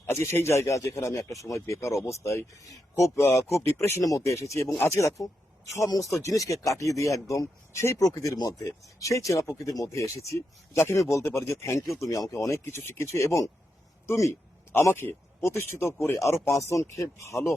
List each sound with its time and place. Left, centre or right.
0.0 s speech: left
14.7 s speech: left